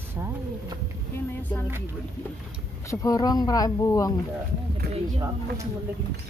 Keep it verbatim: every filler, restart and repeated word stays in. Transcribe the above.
Seborong pra buang.